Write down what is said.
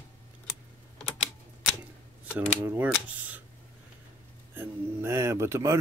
Solenoid works. And now, but the motor.